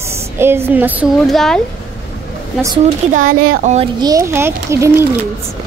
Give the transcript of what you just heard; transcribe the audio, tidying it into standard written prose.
Is मसूर दाल, मसूर की दाल है। और ये है किडनी बीन्स।